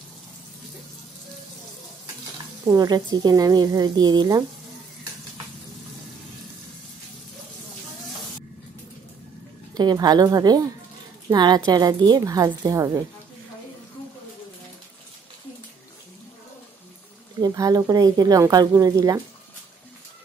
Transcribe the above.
পুরোটা চিকেন আমি এভাবে দিয়ে দিলাম। এটাকে ভালোভাবে নাড়াচাড়া দিয়ে ভাজতে হবে। ভালো করে এই যে লঙ্কার গুঁড়ো দিলাম।